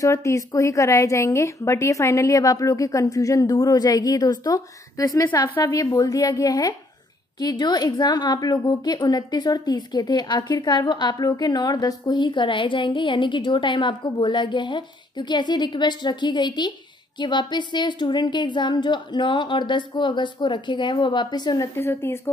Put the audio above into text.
और 30 को ही कराए जाएंगे। बट ये फाइनली अब आप लोगों की कंफ्यूजन दूर हो जाएगी दोस्तों। तो इसमें साफ साफ ये बोल दिया गया है कि जो एग्ज़ाम आप लोगों के 29 और 30 के थे, आखिरकार वो आप लोगों के 9 और 10 को ही कराए जाएंगे, यानी कि जो टाइम आपको बोला गया है, क्योंकि ऐसी रिक्वेस्ट रखी गई थी कि वापस से स्टूडेंट के एग्ज़ाम जो 9 और 10 को अगस्त को रखे गए हैं वो वापस से 29 और 30 को।